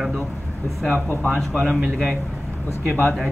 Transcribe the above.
दो, इससे आपको 5 कॉलम मिल गए। उसके बाद।